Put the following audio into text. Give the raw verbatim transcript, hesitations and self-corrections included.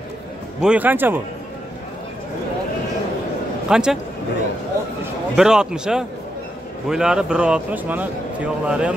Bo'yi qancha bu? Qancha? bir oltmish, ha? Bo'ylari bir oltmish, mana tuyoqlari ham.